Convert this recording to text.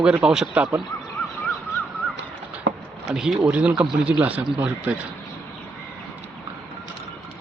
वगैरे पाहू शकता आपण आणि ही ओरिजिनल कंपनीची ग्लास आहे, आपण पाहू शकता इथं.